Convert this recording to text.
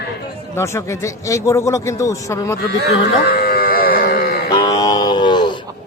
দর্শক, এই যে এই গরুগুলো কিন্তু সবেমাত্র বিক্রি হলো।